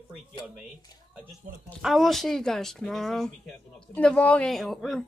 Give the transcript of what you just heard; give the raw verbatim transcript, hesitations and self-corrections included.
Freaky on me. I just want to puzzle. I will see you guys tomorrow. The vlog ain't over.